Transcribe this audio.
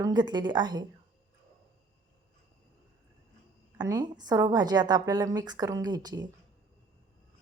घेतलेली आहे आणि सर्व भाजी आता आपल्याला मिक्स करून घ्यायची आहे.